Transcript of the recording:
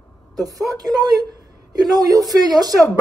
The fuck? You know you feel yourself.